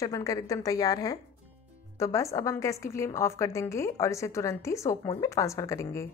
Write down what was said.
बनकर एकदम तैयार है। तो बस अब हम गैस की फ्लेम ऑफ कर देंगे और इसे तुरंत ही सोप मोल्ड में ट्रांसफ़र करेंगे।